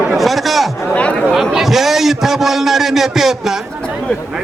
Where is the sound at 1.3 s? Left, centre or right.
Centre.